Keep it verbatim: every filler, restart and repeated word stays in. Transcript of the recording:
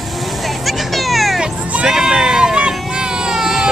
Sick 'em Bears! Sic 'em Bears!